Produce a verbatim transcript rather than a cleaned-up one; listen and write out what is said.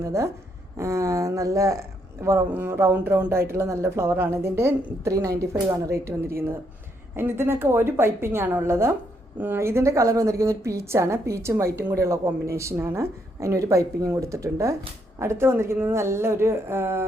ആ, നല്ല round round ആയിട്ടുള്ള നല്ല ഫ്ലവറാണ്. ഇതിന്റെ three ninety five ആണ് റേറ്റ് വന്നിരിക്കുന്നത്. അതിന് ഇതിനൊക്കെ ഒരു പൈപ്പിംഗ് ആണുള്ളത്. ഉം, ഇതിന്റെ കളർ വന്നിരിക്കുന്നത് ഒരു പീച്ചാണ്. പീച്ചും വൈറ്റും കൂടെയുള്ള കോമ്പിനേഷനാണ്. അതിനൊരു പൈപ്പിങ്ങും കൊടുത്തിട്ടുണ്ട്. അടുത്ത് വന്നിരിക്കുന്നത് നല്ലൊരു.